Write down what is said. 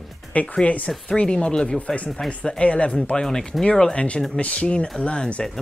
It creates a 3D model of your face, and thanks to the A11 Bionic Neural Engine, machine learns it. The